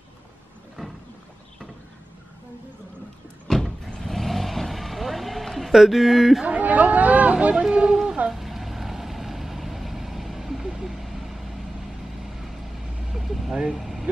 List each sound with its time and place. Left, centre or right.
0.8 s a sound: centre
3.4 s vehicle: centre
5.7 s speech: centre
6.4 s chatter: right
7.7 s a sound: centre
8.3 s vehicle: centre
13.1 s vehicle: centre
13.5 s vehicle: centre
13.7 s vehicle: centre